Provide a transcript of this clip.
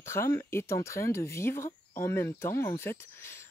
Notre âme est en train de vivre en même temps, en fait,